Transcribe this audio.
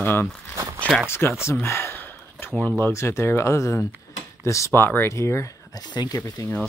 Track's got some torn lugs right there, but other than this spot right here, I think everything else.